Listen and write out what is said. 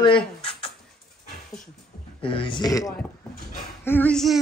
Who is it? Who is it?